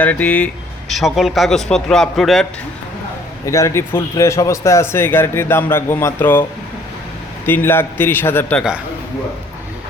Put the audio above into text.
গাড়িটি সকল কাগজপত্র up to date. এই গাড়িটি ফুল ফ্রেশ অবস্থায় আছে। এই গাড়িটির দাম রাখবো মাত্র 3,30,000 টাকা।